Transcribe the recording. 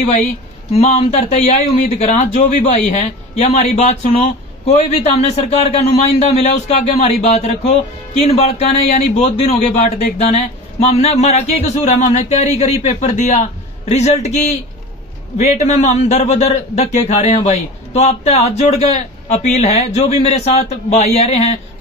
भाई हम थारे तै यही उम्मीद करां, जो भी भाई है या हमारी बात सुनो, कोई भी तमने सरकार का नुमाइंदा मिला उसका आगे हमारी बात रखो कि इन बालकां ने यानी बहुत दिन हो गए बाट देखदा ने, म्हारा के कसूर है, हमने तैयारी करी, पेपर दिया, रिजल्ट की वेट में हम दर बदर धक्के खा रहे हैं भाई। तो आप तै हाथ जोड़ के अपील है, जो भी मेरे साथ भाई आ रहे हैं।